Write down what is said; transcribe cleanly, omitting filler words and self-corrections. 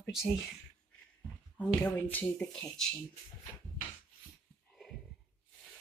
Property and go into the kitchen.